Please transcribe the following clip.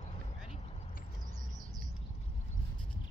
Ready?